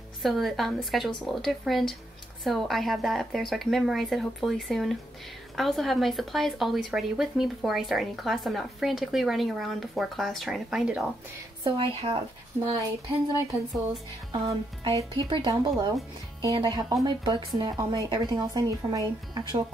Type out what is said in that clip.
So the schedule's a little different. So I have that up there so I can memorize it hopefully soon. I also have my supplies always ready with me before I start any class, so I'm not frantically running around before class trying to find it all. So I have my pens and my pencils, I have paper down below, and I have all my books and everything else I need for my actual